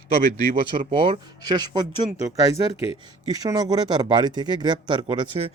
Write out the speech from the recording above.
তবে 2 বছর পর শেষ পর্যন্ত কাইজারকে কৃষ্ণনগরে তার বাড়ি থেকে গ্রেপ্তার করেছে।